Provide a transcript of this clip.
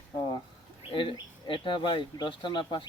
ও, এটা ভাই 10টা না 5?